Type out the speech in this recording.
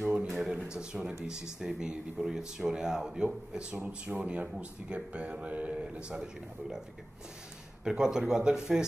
E realizzazione di sistemi di proiezione audio e soluzioni acustiche per le sale cinematografiche. Per quanto riguarda il